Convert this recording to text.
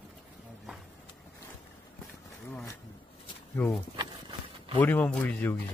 요 머리만 보이지 여기.